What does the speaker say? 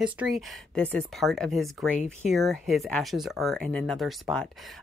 History. This is part of his grave here. His ashes are in another spot.